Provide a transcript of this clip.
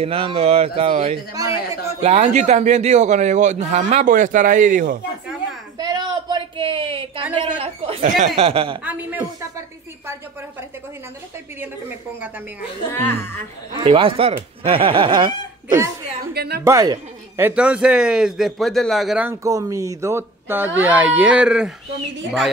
Cocinando ha estado ahí. La Angie también dijo cuando llegó, jamás voy a estar ahí, dijo. Pero porque cambiaron las cosas. A mí me gusta participar, yo por eso para este cocinando le estoy pidiendo que me ponga también ahí. Y va a estar. Gracias. Vaya, entonces después de la gran comidota de ayer. Comidita. Vaya.